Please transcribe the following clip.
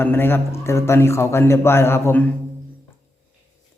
กันไปเลยครับ แต่ว่าตอนนี้เข้ากันเรียบร้อยแล้วครับผม